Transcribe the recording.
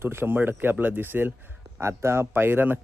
100% आपला दिसेल. आता पायरा नक्की.